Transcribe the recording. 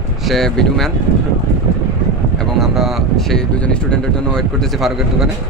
সে video man, এবং আমরা সেই দুজন স্টুডেন্টের জন্য ওয়েট করতেছি ফারুকের দোকানে।